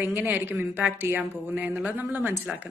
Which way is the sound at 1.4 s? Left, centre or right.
Right.